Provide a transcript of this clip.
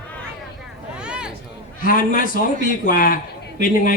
ผ่านมา2 ปีกว่าเป็นยังไง